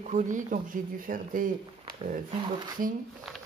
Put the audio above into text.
Colis, donc j'ai dû faire des unboxings.